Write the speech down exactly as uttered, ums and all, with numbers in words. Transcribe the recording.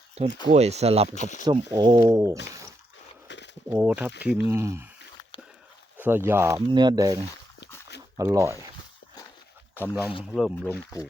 ต้นกล้วยสลับกับส้มโอ โอทับทิม สยามเนื้อแดง อร่อย กำลังเริ่มลงปลูก